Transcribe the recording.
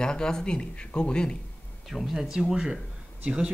达哥拉斯定理是勾股定理，就是我们现在几乎是几何学。